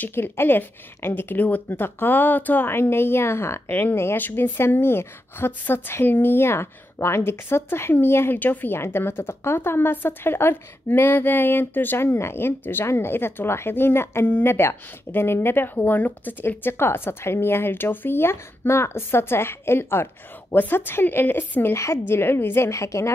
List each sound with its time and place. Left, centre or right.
0.0 s a woman's voice: left
21.7 s a woman's voice: left
22.7 s a woman's voice: left